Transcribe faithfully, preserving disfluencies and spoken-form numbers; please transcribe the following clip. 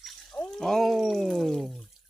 โอ้